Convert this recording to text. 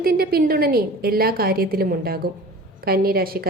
ഇതിന്റെ പിന്തുണയും എല്ലാ കാര്യത്തിലും ഉണ്ടാകും. കന്നിരാശിക്കാർ.